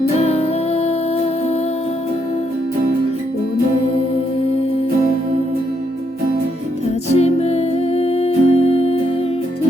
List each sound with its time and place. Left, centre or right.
0.2 s music: left
7.1 s music: left